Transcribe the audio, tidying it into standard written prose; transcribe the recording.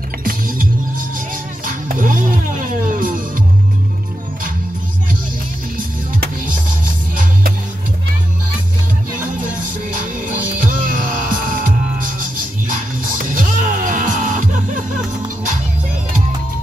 Ooh.